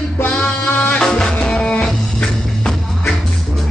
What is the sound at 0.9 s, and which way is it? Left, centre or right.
Music, centre.